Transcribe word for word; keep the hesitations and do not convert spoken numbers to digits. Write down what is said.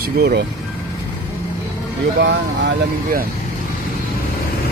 Siguro. Di ko pa, aalamin ko yan.